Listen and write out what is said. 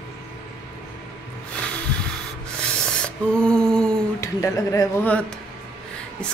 ठंडा लग रहा है बहुत।